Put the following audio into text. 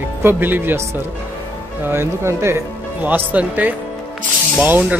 ఎక్కువ బిలీవ్ చేస్తారు. ఎందుకంటే వాస్తు అంటే బాగుండడం.